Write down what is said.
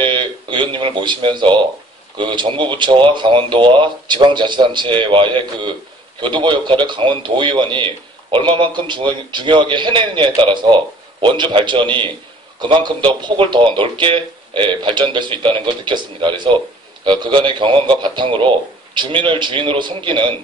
의원님을 모시면서 그 정부 부처와 강원도와 지방자치단체와의 그 교두보 역할을 강원도의원이 얼마만큼 중요하게 해내느냐에 따라서 원주 발전이 그만큼 더 폭을 더 넓게 발전될 수 있다는 걸 느꼈습니다. 그래서 그간의 경험과 바탕으로 주민을 주인으로 섬기는.